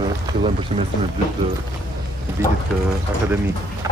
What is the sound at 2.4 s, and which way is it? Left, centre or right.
Speech, centre.